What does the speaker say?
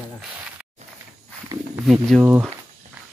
Medyo.